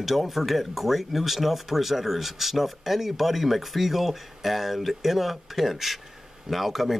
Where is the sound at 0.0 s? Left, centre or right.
Centre.